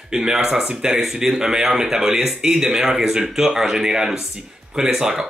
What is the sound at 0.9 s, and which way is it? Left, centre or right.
Speech, centre.